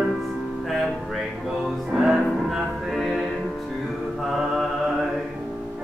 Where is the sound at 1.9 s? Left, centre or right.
Centre.